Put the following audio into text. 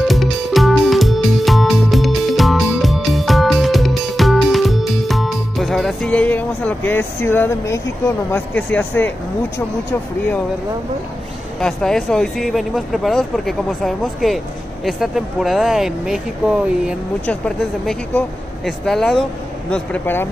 Pues ahora sí ya llegamos a lo que es Ciudad de México, nomás que se hace mucho, mucho frío, ¿verdad, amor? Hasta eso, hoy sí venimos preparados porque como sabemos que esta temporada en México y en muchas partes de México está al lado, nos preparamos.